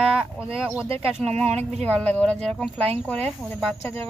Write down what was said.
ওদেরকে আসলে আমার অনেক বেশি ভালো লাগে। ওরা যেরকম ফ্লাইং করে, ওদের বাচ্চা যেরকম।